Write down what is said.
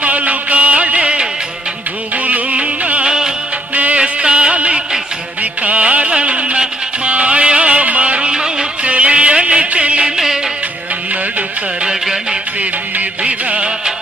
పలుకాడే బంధువులున్నా నేస్తానికి సరికారన్న మాయా మర్మం తెలియని చెలిమే ఎన్నడు తరగని పెన్నిధిరా.